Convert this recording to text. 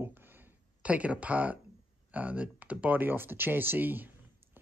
Take it apart, the body off the chassis.